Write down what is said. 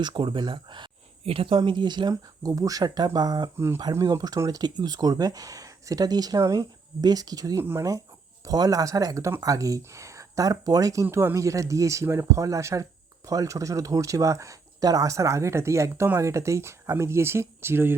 Use করবে না। এটা তো আমি দিয়েছিলাম গোবর সারটা বা ভার্মি কম্পোস্ট তোমরা যেটা ইউজ করবে সেটা দিয়েছিলাম আমি বেশ কিছুদিন, মানে ফল আসার একদম আগেই। তারপরে কিন্তু আমি যেটা দিয়েছি, মানে ফল আসার, ফল ছোটো ছোটো ধরছে বা তার আসার আগেটাতেই, একদম আগেটাতেই আমি দিয়েছি 0 0।